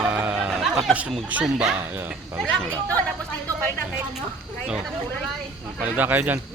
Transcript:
Tapos na magsumba. Ayan, pawis na lang. Dito, tapos dito, palda kahit Oh. Palda kayo dyan.